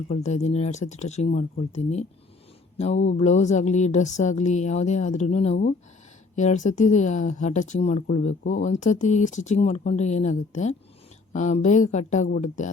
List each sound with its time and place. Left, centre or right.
0.1 s speech: left